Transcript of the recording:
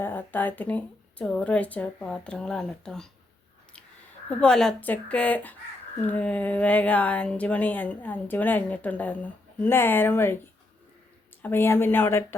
അത്താഴത്തിന് ചോറ് കഴിച്ച പാത്രങ്ങളാണ് കേട്ടോ. അപ്പോൾ പുലർച്ചക്ക് വേഗം 5 മണി കഴിഞ്ഞിട്ടുണ്ടായിരുന്നു. നേരം വൈകി. അപ്പോൾ ഞാൻ പിന്നെ അവിടെ ഇട്ട.